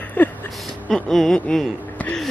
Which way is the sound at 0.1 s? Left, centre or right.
Left.